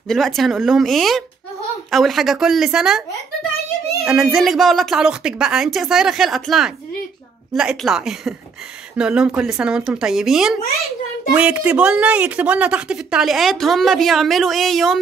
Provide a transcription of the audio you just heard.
دلوقتي هنقول لهم إيه؟ أول حاجة كل سنة. أنا انزل لك بقى ولا اطلع لاختك بقى؟ انت قصيرة خلقه، اطلعي. لا اطلعي. نقول لهم كل سنة وأنتم طيبين، ويكتبوا لنا تحت في التعليقات هم بيعملوا إيه يوم.